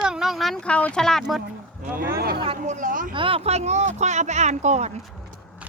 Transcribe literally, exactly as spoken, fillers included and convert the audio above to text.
รื่องนอกนั้นเขาฉลาดหมด ฉลาดหมดเหรอ เออค่อยโง่ค่อยเอาไปอ่านก่อน